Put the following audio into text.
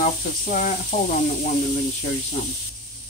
Off to the side. Hold on 1 minute, let me show you something.